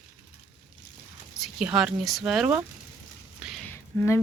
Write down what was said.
Ось які гарні сверла.